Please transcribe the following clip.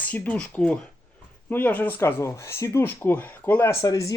Сідушку, ну, я вже розказував, сідушку, колеса, резину.